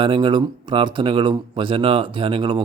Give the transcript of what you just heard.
ഗാനങ്ങളും പ്രാർത്ഥനകളും വചന ധ്യാനങ്ങളും.